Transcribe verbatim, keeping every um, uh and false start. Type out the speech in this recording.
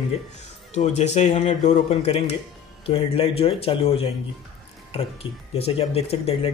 तो जैसे ही हम ये डोर ओपन करेंगे तो हेडलाइट जो है चालू हो जाएंगी ट्रक की। जैसे कि आप देख सकते हैं हेडलाइट।